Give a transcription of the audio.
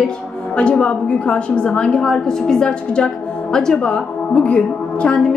Acaba bugün karşımıza hangi harika sürprizler çıkacak? Acaba bugün kendimizi